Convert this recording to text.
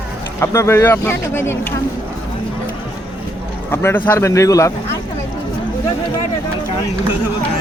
আপনার এটা ছাড়বেন রেগুলার।